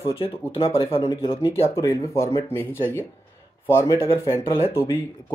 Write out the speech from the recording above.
सोचे तो उतना परेशान होने की जरूरत नहीं कि आपको रेलवे फॉर्मेट में ही चाहिए। फॉर्मेट अगर सेंट्रल है तो भी।